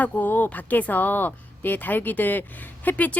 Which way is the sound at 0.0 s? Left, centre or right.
Left.